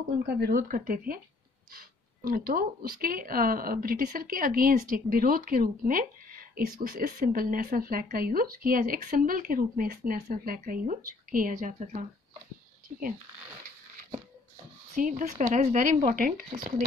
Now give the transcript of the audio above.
उनका विरोध करते थे, तो उसके ब्रिटिशर के अगेंस्ट एक विरोध के रूप में इसको, इस symbol national flag का यूज किया, एक सिंबल के रूप में इस नेशनल फ्लैग का यूज किया जाता था। ठीक है, see this para is very important, इसको।